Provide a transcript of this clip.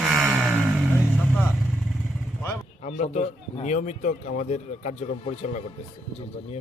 আমরা তো নিয়মিত আমাদের কার্যক্রম পরিচালনা করতেছি। আমরা।